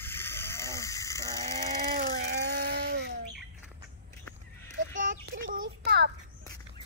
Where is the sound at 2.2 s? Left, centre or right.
Right.